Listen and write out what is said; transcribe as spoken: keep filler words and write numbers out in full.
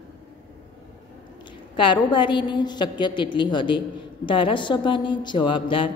કારોબારીને શક્ય તેટલી હદે ધારાસભાને જવાબદાર.